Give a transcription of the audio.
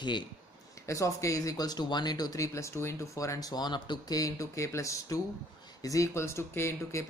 K. S of k is equals to 1 into 3 plus 2 into 4 and so on up to k into k plus 2 is equals to k into k.